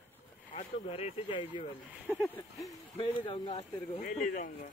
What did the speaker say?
आज तो घर ऐसे जाएगी भाई। मैं ले जाऊंगा आज तेरे को। मैं ले जाऊंगा।